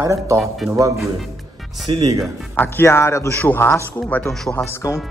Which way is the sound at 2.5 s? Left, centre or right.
Centre.